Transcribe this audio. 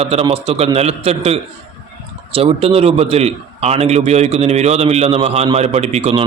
അത്തരം വസ്തുക്കൾ നിലത്തിട്ട് ചവിട്ടുന്ന രൂപത്തിൽ ആണെങ്കിൽ ഉപയോഗിക്കുന്നതിന് വിരോധമില്ലെന്ന് മഹാന്മാർ പഠിപ്പിക്കുന്നു.